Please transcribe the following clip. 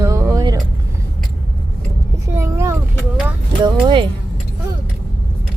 ໂດຍ ຄືນ້ອງຜິງວະ? ໂດຍ.